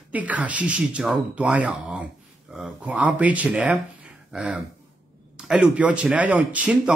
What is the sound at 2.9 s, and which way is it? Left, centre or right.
Speech, right.